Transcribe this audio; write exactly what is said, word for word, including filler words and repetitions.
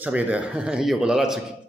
Sapete, io con la Lazio